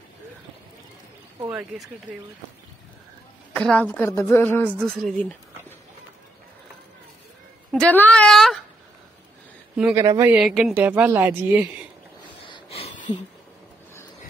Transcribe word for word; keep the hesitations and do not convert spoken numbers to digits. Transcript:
वो है इसका ड्राइवर, खराब कर दे रोज दूसरे दिन। जना आया नु करा भाई एक घंटे पहले आ जाइए।